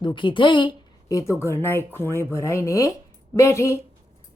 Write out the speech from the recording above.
દુઃખી થઈ એ તો ઘરના એક ખૂણે ભરાઈને બેઠી.